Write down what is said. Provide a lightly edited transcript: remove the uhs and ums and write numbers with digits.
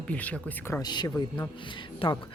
Більш якось краще видно. Так.